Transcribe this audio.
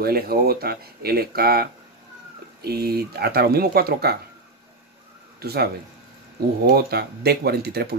LJ, LK y hasta los mismos 4K, tú sabes, UJ, D43 pulgadas.